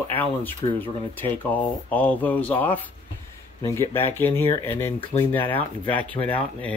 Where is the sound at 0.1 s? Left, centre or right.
Centre.